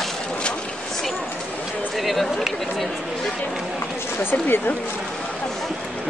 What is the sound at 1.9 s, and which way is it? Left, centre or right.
Speech, centre.